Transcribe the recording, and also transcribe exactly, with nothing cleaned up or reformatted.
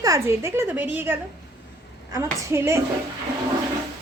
কাজে দেখলে তো বেরিয়ে গেল আমার ছেলে।